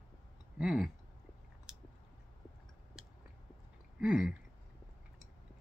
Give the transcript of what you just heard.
Mmm. Mmm.